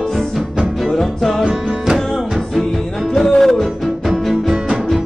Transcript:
Och de tar fram sina klor.